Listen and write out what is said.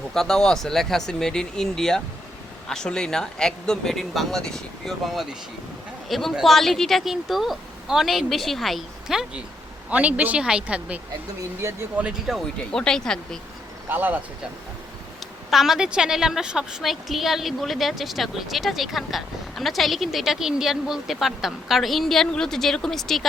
ধোকা দেওয়া আছে, লেখা আছে মেড ইন ইন্ডিয়া, আসলেই না, একদম made in Bangladeshi, pure Bangladeshi. হ্যাঁ, এবং কোয়ালিটিটা কিন্তু অনেক বেশি হাই। হ্যাঁ, অনেক বেশি হাই থাকবে, একদম ইন্ডিয়ার যে কোয়ালিটিটা ওইটাই ওটাই থাকবে। কালার আছে চারটা। তো আমাদের চ্যানেলে আমরা সবসময় ক্লিয়ারলি বলে দেওয়ার চেষ্টা করি যেটা যেখানকার। আমরা চাইলে কিন্তু এটাকে ইন্ডিয়ান বলতে পারতাম, কারণ ইন্ডিয়ানগুলোতে যেরকম স্টিকার।